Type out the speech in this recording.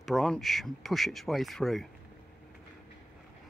Branch and push its way through.